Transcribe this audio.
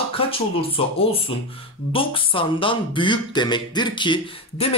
Kaç olursa olsun 90'dan büyük demektir ki demek.